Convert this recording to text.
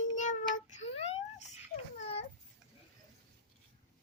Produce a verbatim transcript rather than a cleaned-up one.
Bakar mısınız?